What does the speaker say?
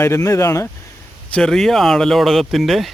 മരുന്ന് ഇതാണ്. ചെറിയ ആടലോടകത്തിൻ്റെ